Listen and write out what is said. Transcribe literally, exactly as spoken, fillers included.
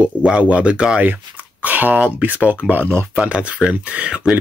Wow, wow, the guy can't be spoken about enough. Fantastic for him. Really.